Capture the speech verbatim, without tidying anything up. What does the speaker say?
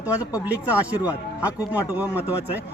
महत्त्वाचा पब्लिकचा आशीर्वाद हा खूप महत्व महत्त्वाचा आहे.